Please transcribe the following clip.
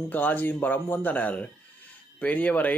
காஞ்சிபுரம் வந்தனர். பெரியவரை